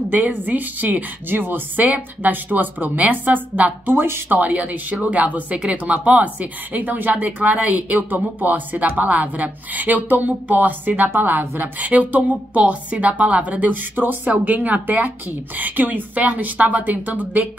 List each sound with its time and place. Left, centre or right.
0.1 s speech: right
3.9 s speech: right
4.4 s speech: right